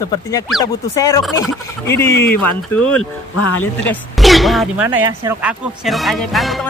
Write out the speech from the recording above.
Sepertinya kita butuh serok nih. Ini mantul. Wah, lihat tuh guys. Wah, di mana ya serok aku? Serok ajaib aku, teman.